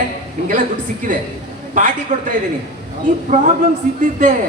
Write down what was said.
ನಿಮ್ಗೆಲ್ಲ ದುಡ್ಡು ಸಿಕ್ಕಿದೆ, ಪಾರ್ಟಿ ಕೊಡ್ತಾ ಇದ್ದೀನಿ. ಈ ಪ್ರಾಬ್ಲಮ್ಸ್ ಇದ್ದಿದ್ದೆ.